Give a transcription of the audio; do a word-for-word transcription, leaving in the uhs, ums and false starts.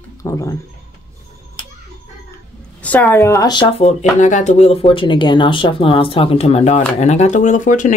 Hold on. Sorry, y'all. I shuffled and I got the Wheel of Fortune again. I was shuffling. I was talking to my daughter and I got the Wheel of Fortune.